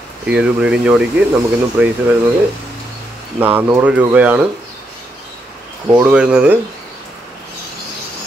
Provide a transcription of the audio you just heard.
ഈ ഒരു ബ്രീഡിംഗ് ജോഡിക്ക് നമുക്കിന്ന് പ്രൈസ് വരുന്നത് 400 രൂപയാണ്. കോഡ് വരുന്നത്.